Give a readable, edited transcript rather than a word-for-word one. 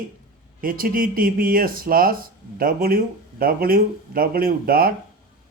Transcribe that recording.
https/www.